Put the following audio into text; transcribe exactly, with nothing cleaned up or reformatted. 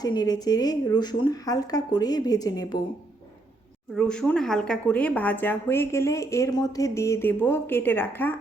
নেড়ে চেড়ে রসুন হালকা করে ভেজে নেব। রসুন হালকা করে ভাজা হয়ে গেলে এর মধ্যে দিয়ে দেব কেটে রাখা।